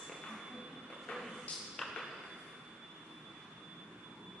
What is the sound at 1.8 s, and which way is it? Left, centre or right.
Ping, centre.